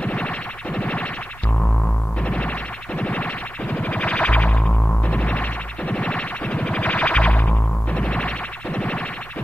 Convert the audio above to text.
(no speech)